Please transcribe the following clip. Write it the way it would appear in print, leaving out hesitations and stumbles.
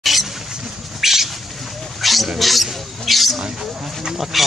អត់។